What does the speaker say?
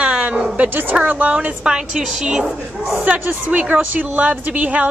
But just her alone is fine too. She's such a sweet girl. She loves to be held.